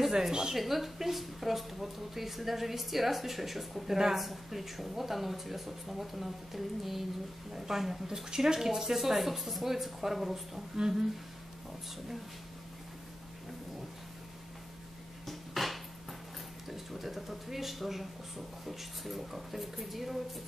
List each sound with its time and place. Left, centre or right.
0.3 s speech: right
0.6 s a woman's voice: centre
8.1 s speech: right
10.8 s speech: right
15.2 s a sound: centre
16.6 s a woman's voice: centre